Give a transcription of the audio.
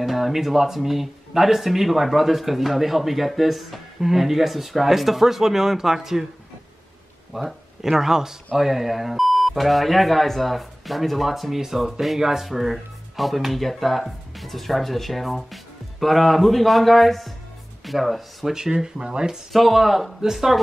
And it means a lot to me. Not just to me, but my brothers, because you know they helped me get this. And you guys subscribe. It's the first 1 million plaque too. What? In our house. Oh yeah, I know. But yeah, guys, that means a lot to me. So thank you guys for helping me get that and subscribe to the channel. But moving on, guys, I got a switch here for my lights. So let's start